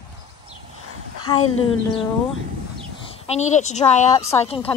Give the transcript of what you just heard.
Hi, Lulu. I need it to dry up so I can come